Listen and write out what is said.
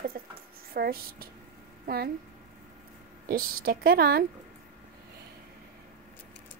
For the first one, just stick it on.